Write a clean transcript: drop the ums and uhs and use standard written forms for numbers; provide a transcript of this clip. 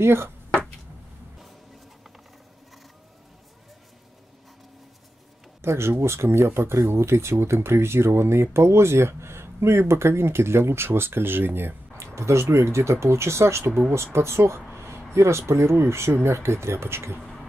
Орех. Также воском я покрыл вот эти вот импровизированные полозья, ну и боковинки для лучшего скольжения. Подожду я где-то полчаса, чтобы воск подсох, и располирую все мягкой тряпочкой.